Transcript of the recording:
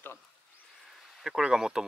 でこれがもとも